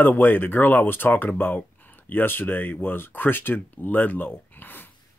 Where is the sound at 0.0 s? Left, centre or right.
Left.